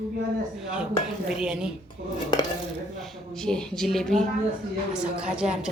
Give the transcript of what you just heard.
हे बघा, बिर्याणी, हे जिलेबी, असा खाजा आमच्या.